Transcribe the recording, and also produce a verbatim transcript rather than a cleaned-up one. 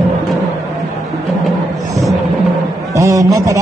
Eh, makaɗa.